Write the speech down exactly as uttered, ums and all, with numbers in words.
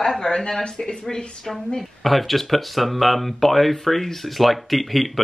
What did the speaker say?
Whatever, and then I just get this really strong mint. I've just put some um, BioFreeze. It's like deep heat, but